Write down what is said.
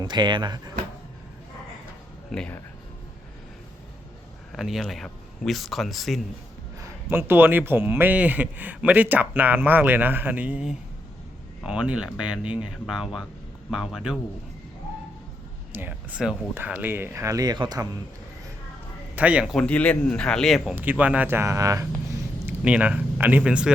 แท้นะ นี่ฮะ อันนี้อะไรครับวิสคอนซิน บางตัวนี่ผมไม่ได้จับนานมากเลยนะ อันนี้ อ๋อ นี่แหละแบรนด์นี้ไง บาวาโด เนี่ยเสื้อฮูดฮาร์เลย์ฮาร์เลย์เขาทำถ้าอย่างคนที่เล่นฮาร์เลย์ผมคิดว่าน่าจะ นี่นะ อันนี้เป็นเสื้อ